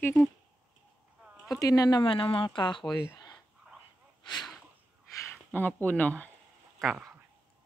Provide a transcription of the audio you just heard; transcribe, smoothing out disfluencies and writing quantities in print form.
Puti na naman ang mga kahoy. Mga puno. Kahoy.